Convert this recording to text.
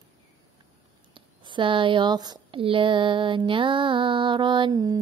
Sayasla naran.